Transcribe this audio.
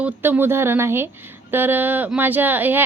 उत्तम उदाहरण आहे. तर माझ्या ह्या.